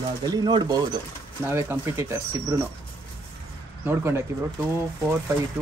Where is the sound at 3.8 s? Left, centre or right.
Centre.